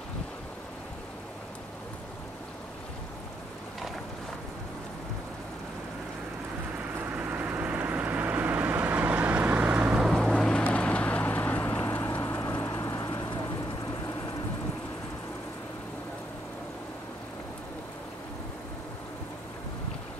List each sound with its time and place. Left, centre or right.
7.1 s vehicle: centre
10.0 s vehicle: centre; by 13.0 s left